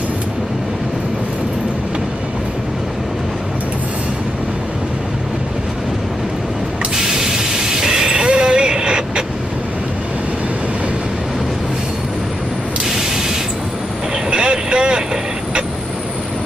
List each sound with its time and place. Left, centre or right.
7.0 s train: centre
14.3 s vehicle: right